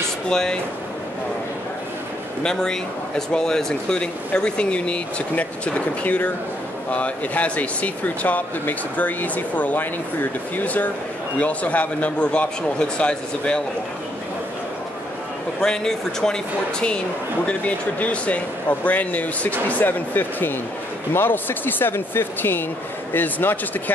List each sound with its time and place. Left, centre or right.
0.3 s a man's voice: centre
2.4 s a man's voice: centre
15.6 s a man's voice: centre
17.5 s speech: left